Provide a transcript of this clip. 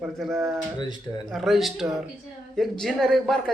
परत त्याला register. Register, एक झिनर, एक बारका.